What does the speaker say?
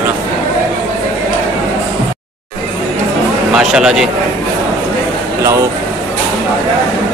माशाल्लाह जी, पुलाव।